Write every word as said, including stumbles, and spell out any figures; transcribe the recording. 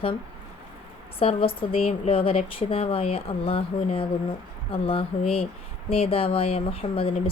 സർവസ്തുതിയും ലോകരക്ഷിതാവായ അല്ലാഹുവിനാകുന്നു. അല്ലാഹുവേ, നേതാവായ മുഹമ്മദ് നബി.